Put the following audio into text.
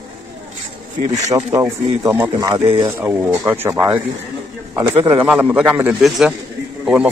في بالشطه وفي طماطم عادية أو كاتشب عادي. على فكرة يا جماعة لما باجي اعمل البيتزا هو المفروض.